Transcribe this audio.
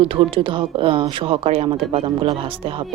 ধৈর্য সহকারে আমাদের বাদামগুলো ভাজতে হবে।